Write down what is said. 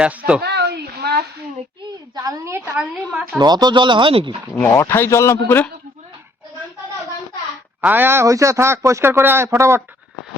ব্যস্ত। দাদা, ওই মাছ কি জাল নিয়ে টানলে মাছ। অত জলে হয় নাকি? অঠাই জল না পুকুরে। আয় আয়, হয়েছে, থাক, পরিষ্কার করে আয় ফটাফট।